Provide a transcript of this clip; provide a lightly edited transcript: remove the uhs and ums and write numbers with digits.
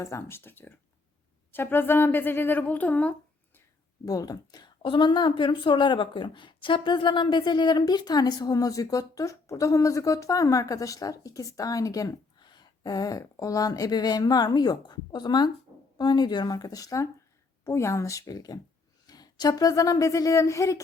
Çaprazlanmıştır diyorum. Çaprazlanan bezelyeleri buldum mu? Buldum. O zaman ne yapıyorum? Sorulara bakıyorum. Çaprazlanan bezelyelerin bir tanesi homozigottur. Burada homozigot var mı arkadaşlar? İkisi de aynı gen olan ebeveyn var mı? Yok. O zaman buna ne diyorum arkadaşlar? Bu yanlış bilgi. Çaprazlanan bezelyelerin her